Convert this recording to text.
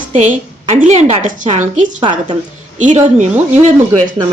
నమస్తే, అంజలి and daughters ఛానల్కి స్వాగతం. ఈరోజు మేము న్యూ ఇయర్ ముగ్గు వేస్తున్నాం.